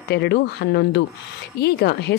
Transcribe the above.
22:11. ಈಗ.